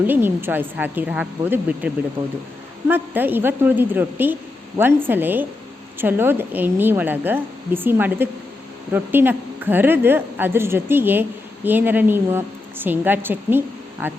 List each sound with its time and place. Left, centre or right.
0.1 s speech: centre
2.2 s speech: right
2.8 s speech: centre